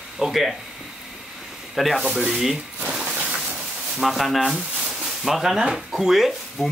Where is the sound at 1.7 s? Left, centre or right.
Centre.